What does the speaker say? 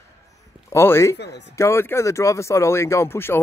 Ollie, go to the driver's side, Ollie, and go and push.